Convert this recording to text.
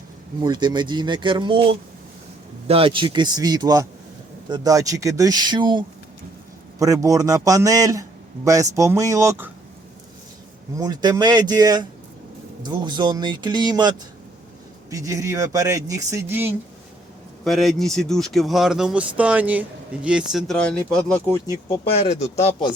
Мультимедійне кермо, датчики світла та датчики дощу, приборна панель без помилок, мультимедіа, двохзонний клімат, підігріви передніх сидінь, передні сідушки в гарному стані, є центральний подлокотник попереду та позаду.